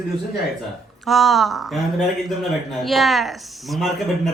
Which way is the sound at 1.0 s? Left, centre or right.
Centre.